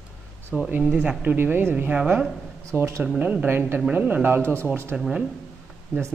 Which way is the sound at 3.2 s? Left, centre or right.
Right.